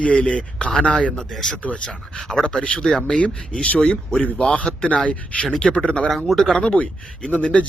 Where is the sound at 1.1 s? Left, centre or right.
Centre; by 2.8 s left.